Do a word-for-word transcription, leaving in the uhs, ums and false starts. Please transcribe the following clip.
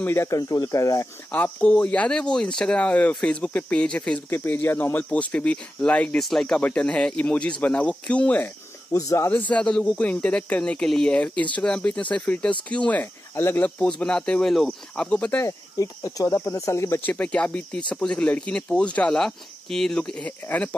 Media control कर रहा है। आपको याद है वो इंस्टाग्राम फेसबुक पे पेज है, फेसबुक के पेज या नॉर्मल पोस्ट पे भी लाइक डिसलाइक का बटन है, इमोजीज बना, वो क्यों है? वो ज़्यादा से ज़्यादा लोगों को इंटरेक्ट करने के लिए है। इंस्टाग्राम पे इतने सारे फिल्टर्स क्यों है, अलग अलग पोस्ट बनाते हुए लोग। आपको पता है एक चौदह पंद्रह साल के बच्चे पे क्या बीतती। सपोज एक लड़की ने पोस्ट डाला कि लुक है ना।